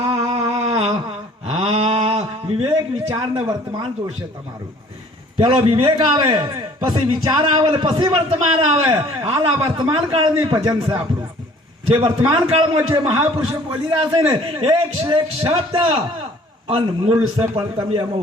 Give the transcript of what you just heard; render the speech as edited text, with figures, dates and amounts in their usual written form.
હા, વિવેક વિચાર ને વર્તમાન જોશે તમારું. પેલો વિવેક આવે, પછી વિચાર આવે ને પછી વર્તમાન આવે. હાલ આ વર્તમાન કાળની ભજન છે આપણું. જે વર્તમાન કાળમાં જે મહાપુરુષો બોલી રહ્યા છે ને, એક એક શબ્દ અનમૂલ છે, પણ તમે એમાં.